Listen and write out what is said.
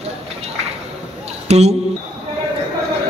2.